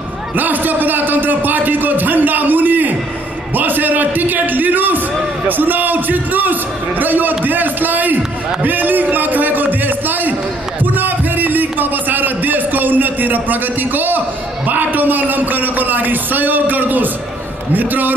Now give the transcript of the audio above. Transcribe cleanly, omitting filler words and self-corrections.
राष्ट्रिय प्रजातन्त्र पार्टीको झन्डा मुनि बसेर टिकट लिनुस्, चुनाव जित्नुस् र यो देशलाई बेलिगमा गएको देशलाई पुनः फेरि लिगमा बसाएर देशको उन्नति र प्रगतिको बाटोमा लम्कनको लागि सहयोग गर्नुहोस्। मित्रहरू।